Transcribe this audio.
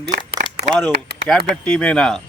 వారు cabinet team అయిన.